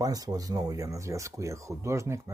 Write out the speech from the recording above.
Панство, знову я на зв'язку як художник.